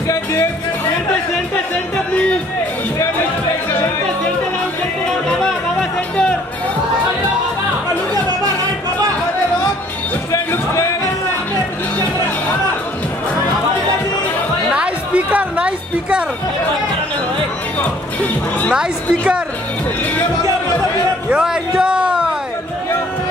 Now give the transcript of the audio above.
Center, center, center, please. Center, center down, center down, Baba, Baba, center. Look at Baba, right, Baba. Look straight, look straight. Nice speaker, nice speaker, nice speaker. Yo, enjoy.